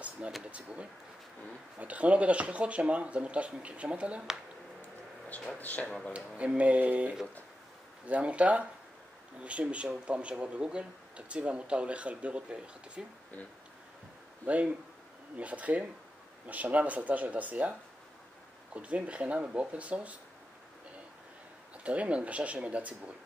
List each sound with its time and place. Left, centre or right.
0.5 s speech: centre
5.6 s speech: left
5.9 s speech: centre
6.1 s speech: right
14.4 s speech: right
21.8 s speech: right